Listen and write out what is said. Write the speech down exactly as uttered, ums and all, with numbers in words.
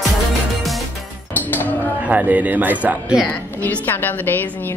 Hide it in my sock. Yeah, and you just count down the days and you